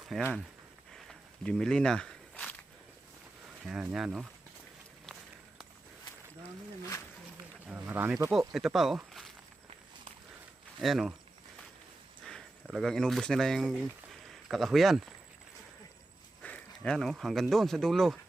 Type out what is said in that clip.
Ayan. Gmelina. Ayan, yan, oh. Marami pa po. Ito pa, oh. Ayan, oh. Talagang inubos nila yung kakahuyan. Ayan, oh. Hanggang doon sa dulo.